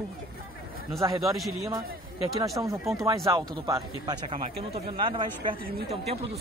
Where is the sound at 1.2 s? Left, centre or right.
Centre.